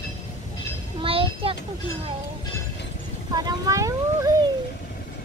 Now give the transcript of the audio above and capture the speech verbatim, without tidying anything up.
Mày chắc mày. Ở đâu mày.